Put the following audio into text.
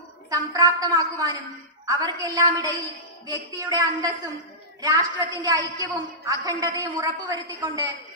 സംപ്രാപ്തമാക്കുവാനും അവർക്കെല്ലാമിടയിൽ വ്യക്തിയുടെ അന്തസ്സും രാഷ്ട്രത്തിന്റെ ഐക്യവും അഖണ്ഡതയും ഉറപ്പുവരുത്തിക്കൊണ്ട്.